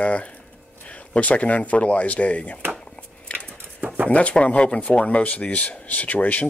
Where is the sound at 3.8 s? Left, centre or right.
Right.